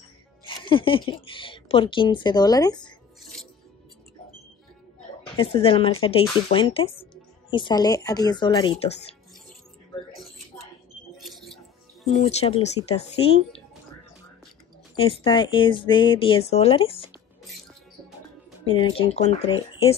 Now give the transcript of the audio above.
Por 15 dólares. Esta es de la marca Daisy Fuentes y sale a 10 dolaritos. Mucha blusita así. Esta es de 10 dólares. Miren, aquí encontré.